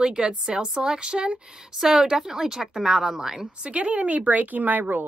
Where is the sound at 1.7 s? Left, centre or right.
Centre.